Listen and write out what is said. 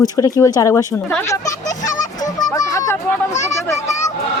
পুচকুটা কি বলছে আরেকবার শোনো।